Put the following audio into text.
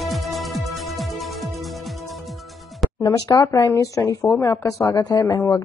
नमस्कार, prime news 24 में आपका स्वागत है। मैं हूं।